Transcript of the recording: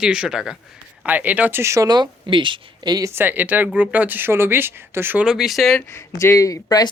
টাকা। আর এটা হচ্ছে 16-20, এটার গ্রুপটা হচ্ছে 16-20। তো 16-20-এর যে প্রাইস।